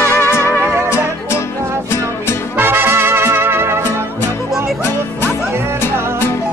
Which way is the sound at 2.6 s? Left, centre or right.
Right.